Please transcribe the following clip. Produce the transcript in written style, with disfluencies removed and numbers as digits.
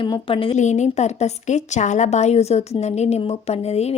నిమ్మప్పు అనేది క్లీనింగ్ పర్పస్కి చాలా బాగా యూజ్ అవుతుందండి నిమ్మప్పు అనేది.